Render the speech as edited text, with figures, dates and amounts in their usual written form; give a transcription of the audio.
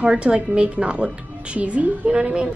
Hard to like make not look cheesy, you know what I mean?